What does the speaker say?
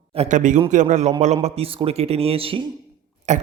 একটা বেগুনকে আমরা লম্বা লম্বা পিস করে কেটে নিয়েছি।